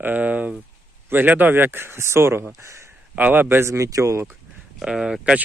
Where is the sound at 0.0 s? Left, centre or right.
Right.